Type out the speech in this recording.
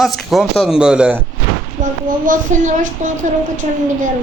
Ki komutanım böyle. Bak vallahi seni araçtan atarım, kaçarım giderim.